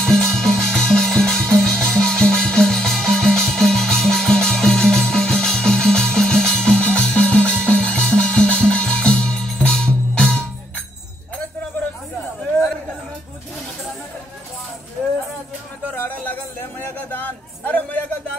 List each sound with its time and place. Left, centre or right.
0.0 s music: centre
15.9 s music: left
16.8 s a sound: left